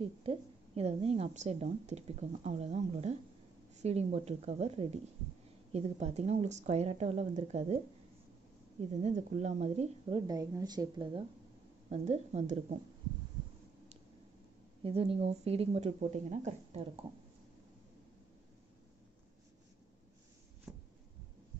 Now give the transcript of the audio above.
இட்டு இதை வந்து நீங்கள் அப்சைட் டவுன் திருப்பிக்கோங்க. அவ்வளோதான், உங்களோட feeding bottle cover ready. இதுக்கு பார்த்தீங்கன்னா உங்களுக்கு ஸ்கொயர் ஆட்டோலாம் வந்திருக்காது. இது வந்து இந்த குல்லா மாதிரி ஒரு டயக்னல் ஷேப்பில் தான் வந்திருக்கும். இது நீங்கள் ஃபீடிங் பாட்டில் போட்டிங்கன்னா கரெக்டாக இருக்கும்.